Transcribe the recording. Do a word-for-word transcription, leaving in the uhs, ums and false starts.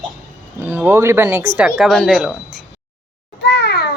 ಹ್ಮ್, ಹೋಗ್ಲಿ ಬಾ, ನೆಕ್ಸ್ಟ್ ಅಕ್ಕ ಬಂದೇಲು.